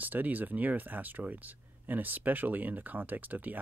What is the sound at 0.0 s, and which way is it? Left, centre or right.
Speech, right.